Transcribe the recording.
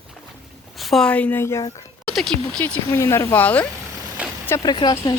Файно як. Такий букетик мені нарвали. Ця прекрасна.